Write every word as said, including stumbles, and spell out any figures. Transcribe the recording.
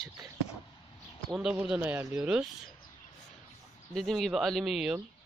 Onu da buradan ayarlıyoruz. Dediğim gibi alüminyum.